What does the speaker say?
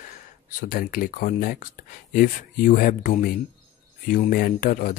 So then click on next. If you have domain, you may enter other.